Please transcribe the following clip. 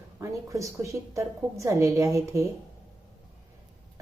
आणि खुसखुशीत तर खूप झालेले आहेत हे.